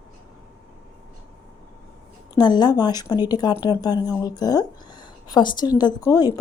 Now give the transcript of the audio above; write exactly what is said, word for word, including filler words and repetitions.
நல்லா வாஷ் பண்ணிவிட்டு காட்டுறேன் பாருங்கள் உங்களுக்கு. ஃபஸ்ட்டு இருந்ததுக்கும் இப்போ.